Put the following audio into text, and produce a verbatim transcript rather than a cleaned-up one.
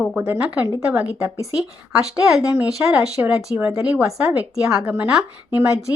ಹೋಗೋದನ್ನು ಖಂಡಿತವಾಗಿ ತಪ್ಪಿಸಿ. ಅಷ್ಟೇ ಅಲ್ಲದೆ ಮೇಷರಾಶಿಯವರ ಜೀವನದಲ್ಲಿ ಹೊಸ ವ್ಯಕ್ತಿಯ ಆಗಮನ ನಿಮ್ಮ.